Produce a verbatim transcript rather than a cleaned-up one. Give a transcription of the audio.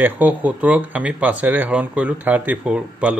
এশ সত্তৰক আমি পাঁচেৰে হৰণ কৰিলোঁ, থাৰ্টি ফ'ৰ পালোঁ।